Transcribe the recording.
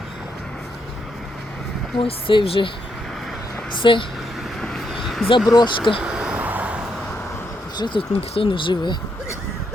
Ось це вже все заброшка. Вже тут ніхто не живе.